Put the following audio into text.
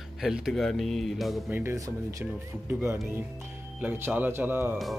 Health కానీ, ఇలాగ maintenance సంబంధించిన ఫుడ్ కానీ, ఇలాగ చాలా చాలా.